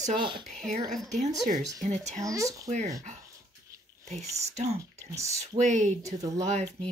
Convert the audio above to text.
Saw a pair of dancers in a town square. They stomped and swayed to the live music.